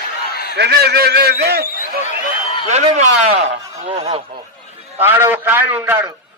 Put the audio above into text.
బెలుమా? ఓహోహో, ఆడ ఒక ఆయన ఉన్నాడు.